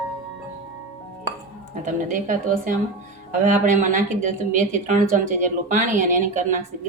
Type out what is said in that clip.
આ તમને દેખાતું હશે આમાં. હવે આપણે એમાં નાખી દઈશું 2થી 3 ચમચી જેટલું પાણી અને એની કરી નાખીશું.